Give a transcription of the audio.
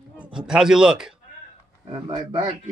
How's he look? My back.